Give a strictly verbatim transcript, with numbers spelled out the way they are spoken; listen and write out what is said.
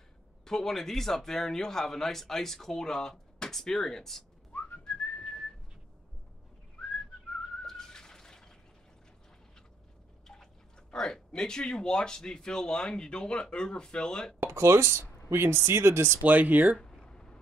Put one of these up there and you'll have a nice ice cold uh, experience. All right, make sure you watch the fill line. You don't wanna overfill it. Up close, we can see the display here.